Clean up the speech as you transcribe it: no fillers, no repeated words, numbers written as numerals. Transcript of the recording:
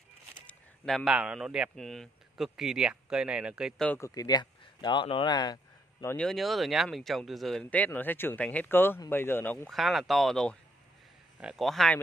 Đảm bảo là nó đẹp, cực kỳ đẹp. Cây này là cây tơ cực kỳ đẹp. Đó, nó nhỡ nhỡ rồi nhá. Mình trồng từ giờ đến Tết nó sẽ trưởng thành hết cỡ. Bây giờ nó cũng khá là to rồi. Đấy, có 20.